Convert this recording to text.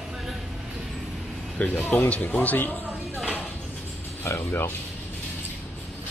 佢就工程公司，係咁樣。